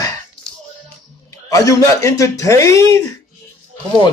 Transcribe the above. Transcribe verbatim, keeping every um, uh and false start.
Are you not entertained? Come on.